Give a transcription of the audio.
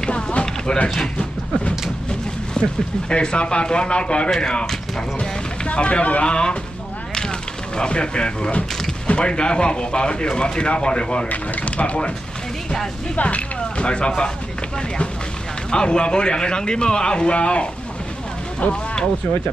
无代志。欸，300多老大买尔，后壁无啊吼，后壁拼无啊。我应该花500对，我顶下花就花了，来300过来。来300。阿虎啊，无两个人啉哦，阿虎啊哦。我想欲食。